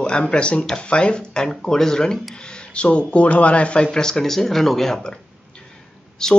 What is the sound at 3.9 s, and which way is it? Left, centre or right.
Speech, centre.